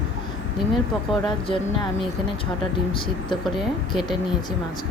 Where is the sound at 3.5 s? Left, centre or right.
Centre.